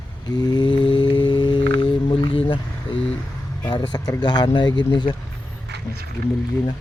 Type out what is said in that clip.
Gimulye na kay para sa kargahanay gid ni siya. Gimulye na.